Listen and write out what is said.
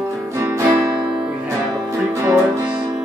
We have a pre-chorus.